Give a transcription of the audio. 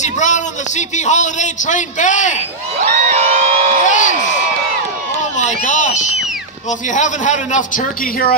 Brown on the CP Holiday Train Band. Yes! Oh my gosh. Well, if you haven't had enough turkey here,